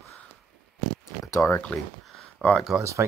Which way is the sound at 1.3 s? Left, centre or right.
Left.